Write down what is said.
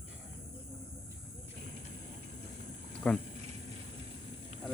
কোন?